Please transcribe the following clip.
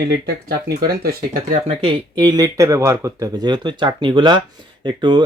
লেডটা চাটনি করেন তো সেক্ষেত্রে আপনাকে এই লেডটা ব্যবহার করতে হবে, যেহেতু চাটনিগুলা একটু